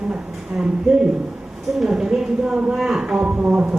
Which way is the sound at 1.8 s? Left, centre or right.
Centre.